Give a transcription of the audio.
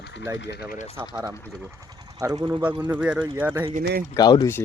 ধুলাই দি একেবাৰে চাফা আৰাম হৈ যাব। আৰু কোনোবা কোনোবি আৰু ইয়াত আহি কিনে গাও ধুইছে।